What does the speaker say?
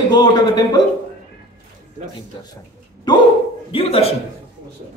Go out of the temple? To give darshan.